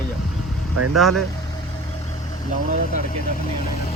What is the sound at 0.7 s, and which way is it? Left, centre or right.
Speech, right.